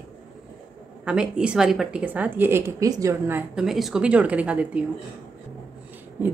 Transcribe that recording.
हमें इस वाली पट्टी के साथ ये एक एक पीस जोड़ना है, तो मैं इसको भी जोड़ के दिखा देती हूँ। ये।